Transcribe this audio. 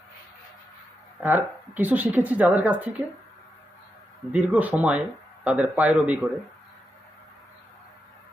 আর কিছু শিখেছি যাদের কাছ থেকে দীর্ঘ সময়ে তাদের পায়রবি করে।